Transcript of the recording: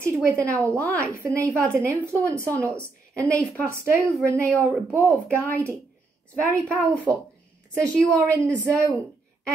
With in our life, and they've had an influence on us, and they've passed over, and they are above guiding. It's very powerful. It says you are in the zone.